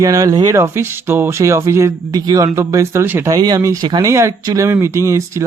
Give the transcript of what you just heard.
Oil head office, তো সেই অফিসের দিকে গন্তব্যস্থলে সেখানেই অ্যাকচুয়ালি আমি মিটিংয়ে এসেছিলাম।